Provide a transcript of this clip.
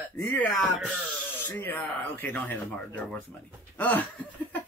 Yeah. Yeah. Okay, don't hit them hard. They're worth money.